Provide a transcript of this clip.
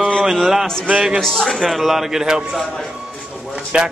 In Las Vegas. Got a lot of good help. Back.